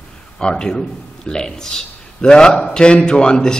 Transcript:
Arterial lens. The 10th one, this